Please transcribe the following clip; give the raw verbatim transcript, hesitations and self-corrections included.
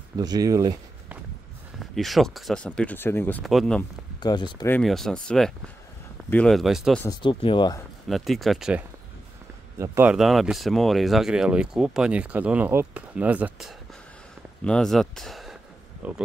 Doživjeli i šok. Sad sam pričao s jednim gospodinom, kaže spremio sam sve, bilo je dvadeset osam stupnjeva na tikače, za par dana bi se more i zagrijalo i kupanje, kad ono op, nazad, nazad.